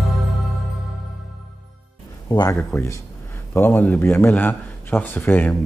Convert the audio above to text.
هو حاجة كويسة طالما اللي بيعملها شخص فاهم.